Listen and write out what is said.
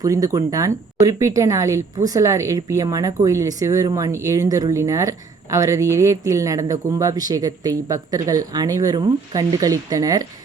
புரிந்து கொண்டான். குறிப்பிட்ட நாளில் பூசலார் எழுப்பிய மணக்கோயிலில் சிவபெருமான் எழுந்தருளினார். அவரது இதயத்தில் நடந்த கும்பாபிஷேகத்தை பக்தர்கள் அனைவரும் கண்டுகளித்தனர்.